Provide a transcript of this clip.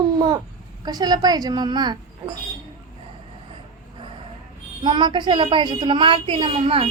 कशाला पाहिजे mamma? Mamma कशाला पाहिजे तुला? मारते ना मम्मा.